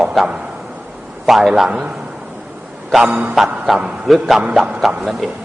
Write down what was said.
กรรม ฝ่ายหลัง กรรมตัดกรรมหรือกรรมดับกรรมนั่นเอง